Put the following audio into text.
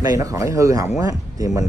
Đây nó khỏi hư hỏng á, thì mình.